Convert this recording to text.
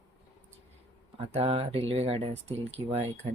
आता रेल्वेगाड्या असतील किंवा एखादी.